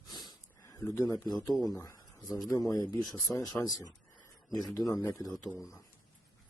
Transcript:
Людина підготовлена завжди має більше шансів, ніж людина непідготовлена.